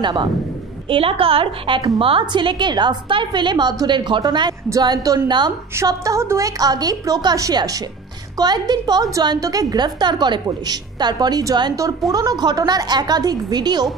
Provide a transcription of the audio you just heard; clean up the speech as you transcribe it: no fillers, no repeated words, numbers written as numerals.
নামা। এলাকার এক মা ছেলেকে রাস্তায় ফেলে মারধরের ঘটনায় জয়ন্তর নাম সপ্তাহ দুয়েক আগেই প্রকাশ্যে আসে। কয়েকদিন পর জয়ন্তকে গ্রেফতার করে পুলিশ। তারপরই জয়ন্তর পুরনো ঘটনার একাধিক ভিডিও